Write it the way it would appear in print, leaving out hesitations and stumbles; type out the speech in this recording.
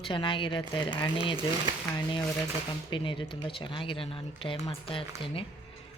ಚೆನ್ನಾಗಿರುತ್ತೆ. ಆಣಿದು, ಆಣಿಯವರದ್ದು ಕಂಪನಿದು ತುಂಬ ಚೆನ್ನಾಗಿರೋ. ನಾನು ಟ್ರೈ ಮಾಡ್ತಾ ಇರ್ತೀನಿ.